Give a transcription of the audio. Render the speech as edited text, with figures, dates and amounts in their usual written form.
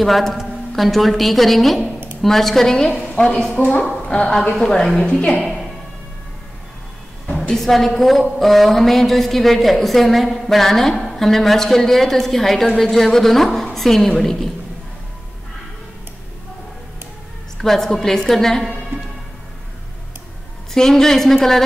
बाद control T करेंगे, मर्ज करेंगे और इसको हम आगे को बढ़ाएंगे, ठीक है। इस वाले को हमें जो इसकी विड्थ है उसे हमें बढ़ाना है, हमने मर्ज कर लिया है तो इसकी हाइट और विड्थ जो है वो दोनों सेम ही बढ़ेगी। इसके बाद इसको प्लेस करना है। सेम जो इसमें कलर है।